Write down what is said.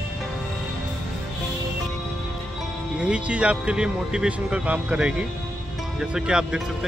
यही चीज़ आपके लिए मोटिवेशन का काम करेगी। जैसे कि आप देख सकते हैं।